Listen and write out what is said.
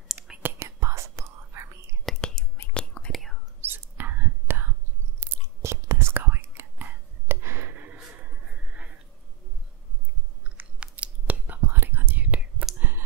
Making it possible for me to keep making videos and um, keep this going and keep uploading on YouTube.